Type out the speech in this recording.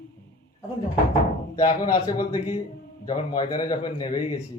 এখন তা এখন আছে বলতে কি, যখন ময়দানে যখন নেমেই গেছি।